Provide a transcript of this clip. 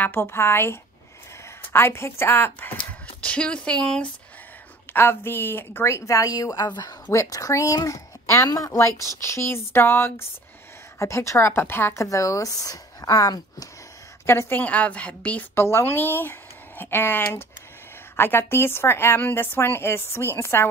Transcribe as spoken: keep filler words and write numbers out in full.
Apple pie. I picked up two things of the Great Value of whipped cream. M likes cheese dogs. I picked her up a pack of those. Um, got a thing of beef bologna, and I got these for M. This one is sweet and sour.